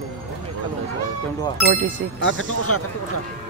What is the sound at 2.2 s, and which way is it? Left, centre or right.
Speech, left.